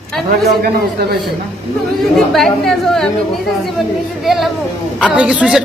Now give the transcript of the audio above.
আপনারা কি অজ্ঞান অবস্থায় পাইছেন না? তুমি যদি বাইক না যাও, আমি নিজের জীবন নিজে দিলাম। আপনি কি সুইসাইড?